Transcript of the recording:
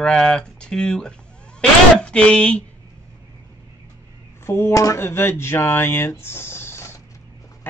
250 for the Giants.